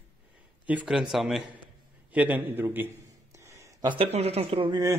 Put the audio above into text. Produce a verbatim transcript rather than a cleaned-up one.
I wkręcamy jeden i drugi. Następną rzeczą, którą robimy,